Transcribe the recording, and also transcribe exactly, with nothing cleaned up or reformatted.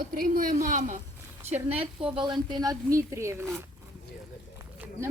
Отримує мама Чернетко Валентина Дмитріївна.